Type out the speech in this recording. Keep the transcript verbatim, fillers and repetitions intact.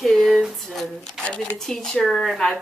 Kids, and I'd be the teacher, and I'd